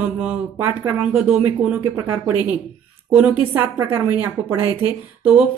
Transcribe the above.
पाठ क्रमांक 2 में कोनों के प्रकार पढ़े हैं। कोनों के 7 प्रकार मैंने आपको पढ़ाए थे, तो वो।